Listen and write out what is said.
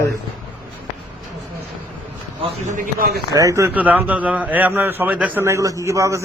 একটু একটু দাঁড়ান তো, দাঁড়ান। এই আপনারা সবাই দেখছেন না এগুলো কি কি পাওয়া গেছে?